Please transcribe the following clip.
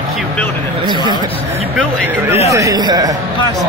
You building it for 2 hours. You built it in the line. Yeah. Past.